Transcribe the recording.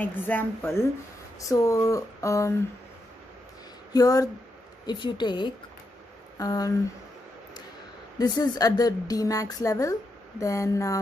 Example, so here if you take this is at the Dmax level, then